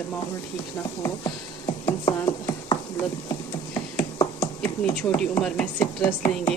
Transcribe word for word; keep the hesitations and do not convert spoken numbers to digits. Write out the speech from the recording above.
माहौल ठीक ना हो, इंसान मतलब इतनी छोटी उम्र में स्ट्रेस लेंगे।